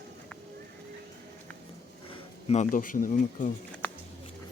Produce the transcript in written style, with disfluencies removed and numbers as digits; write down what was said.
Надовше не вимикали.